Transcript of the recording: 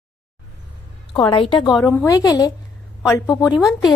কড়াইটা গরম হয়ে গেলে অল্প পরিমাণ তেল।